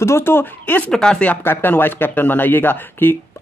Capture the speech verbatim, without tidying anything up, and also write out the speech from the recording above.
तो दोस्तों इस प्रकार से आप captain vice captain बनाइएगा कि।